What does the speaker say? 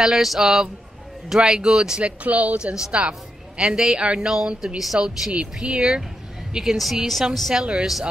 Sellers of dry goods like clothes and stuff, and they are known to be so cheap. Here you can see some sellers.